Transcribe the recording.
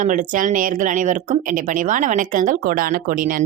நம்மளோட சேனல் நேயர்கள் அனைவருக்கும் என்னுடைய பணிவான வணக்கங்கள். கோடான கோடி நன்றி.